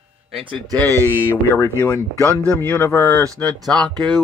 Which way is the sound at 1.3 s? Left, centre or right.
Centre.